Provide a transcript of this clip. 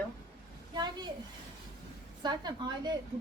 Yani zaten aile.